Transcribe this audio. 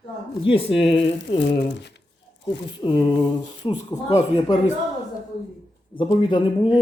Є суд вказує первість. Заповіт. Заповіта не було.